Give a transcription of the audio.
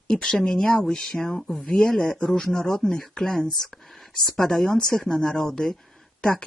I przemieniały się w wiele różnorodnych klęsk spadających na narody, tak.